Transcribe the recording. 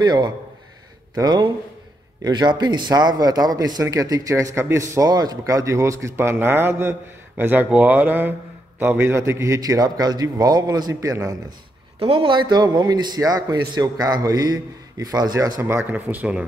BO. Então, eu já pensava, estava pensando que ia ter que tirar esse cabeçote por causa de rosca espanada, mas agora talvez vai ter que retirar por causa de válvulas empenadas. Então vamos lá então, vamos iniciar, conhecer o carro aí e fazer essa máquina funcionar.